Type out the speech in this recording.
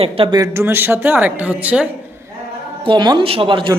একটা বেডরুমের সাথে আর একটা হচ্ছে কমন সবার জন্য।